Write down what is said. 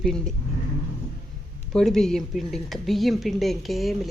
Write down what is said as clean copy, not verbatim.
పిండి, పొడి బియ్యం పిండి, ఇంకా బియ్యం పిండి ఇంకేమి.